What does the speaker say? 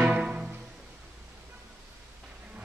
(no speech)